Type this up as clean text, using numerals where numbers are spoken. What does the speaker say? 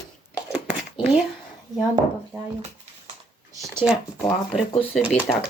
І я додаю ще паприку собі. Так.